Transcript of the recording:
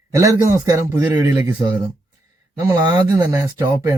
എല്ലാവർക്കും നമസ്കാരം, പുതിയൊരു വീഡിയോയിലേക്ക് സ്വാഗതം. നമ്മൾ ആദ്യം തന്നെ സ്റ്റോപ്പ്.